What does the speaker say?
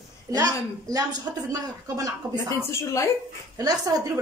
لا. المهم. لا، مش هحط في دماغي عقاب، أنا عقابي صعب. ما تنسوش ال like. اللي هيخسر هديله.